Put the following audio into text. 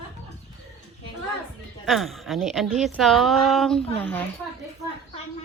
อ่ะ อันนี้อันที่สองนะคะ